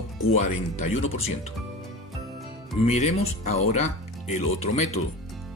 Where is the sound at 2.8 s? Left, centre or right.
Centre.